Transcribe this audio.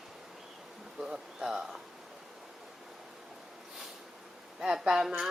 Bu'ok to. Papa.